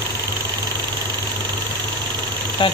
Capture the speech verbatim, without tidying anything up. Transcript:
但。